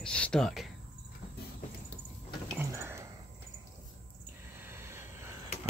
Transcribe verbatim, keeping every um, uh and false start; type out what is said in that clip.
It's stuck.